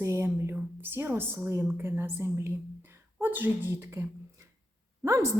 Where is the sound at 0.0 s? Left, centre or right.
Right.